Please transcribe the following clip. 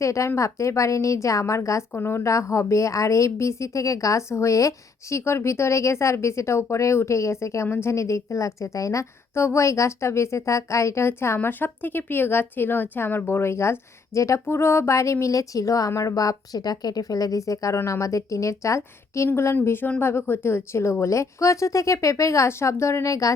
এটা আমি ভাবতেই পারিনি যে আমার গাছ কোনোটা হবে। আর এই বিচি থেকে গাছ হয়ে শিকড় ভিতরে গেছে আর বিচিটা উপরে উঠে গেছে, কেমন জানি দেখতে লাগছে, তাই না? তবু এই গাছটা বেঁচে থাক। আর এটা হচ্ছে আমার সব থেকে প্রিয় গাছ ছিল হচ্ছে আমার বড়ই গাছ, যেটা পুরো বাড়ি মিলে ছিল। আমার বাপ সেটা কেটে ফেলে দিছে, কারণ আমাদের টিনের চাল, টিনগুলো ভীষণভাবে ক্ষতি হচ্ছিল বলে। কচু থেকে পেঁপে গাছ, সব ধরনের গাছ।